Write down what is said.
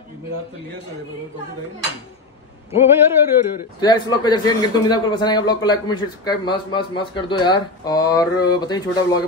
मेरा हाथ तो लिया था, ओ भाई अरे अरे अरे अरे। तो यार इस ब्लॉग को इधर से एंड करता हूँ। उम्मीद है आपको पसंद आएगा। ब्लॉग को like comment share subscribe मस्त मस्त मस्त कर दो यार। और पता नहीं छोटा ब्लॉग है।